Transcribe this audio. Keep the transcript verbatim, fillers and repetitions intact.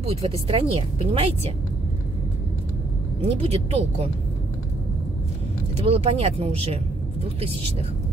Будет в этой стране, понимаете? Не будет толку. Это было понятно уже в двухтысячных.